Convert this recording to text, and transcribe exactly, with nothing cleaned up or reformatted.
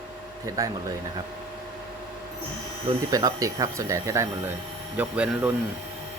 Test ได้หมดเลยนะครับ รุ่นที่เป็น optic ครับ ส่วนใหญ่ test ได้หมดเลย ยกเว้นรุ่น